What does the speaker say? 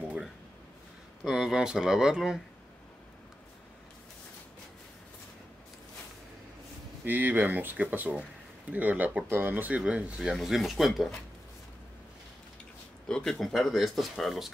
Mugre. Entonces vamos a lavarlo. Y vemos qué pasó. Digo, la portada no sirve, ya nos dimos cuenta. Tengo que comprar de estas para los